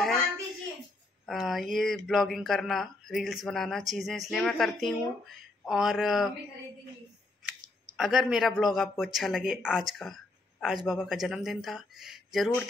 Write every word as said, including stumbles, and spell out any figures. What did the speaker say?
है। आ, ये ब्लॉगिंग करना, रील्स बनाना, चीज़ें इसलिए मैं करती हूँ। और अगर मेरा ब्लॉग आपको अच्छा लगे आज का, आज बाबा का जन्मदिन था, ज़रूर।